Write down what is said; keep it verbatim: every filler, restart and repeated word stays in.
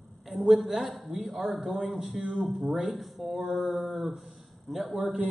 And with that, we are going to break for networking.